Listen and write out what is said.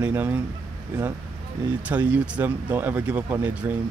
You know what I mean? You know, you tell your youths them, don't ever give up on their dream.